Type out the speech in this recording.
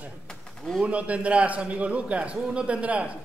Uno tendrás, amigo Lucas, uno tendrás.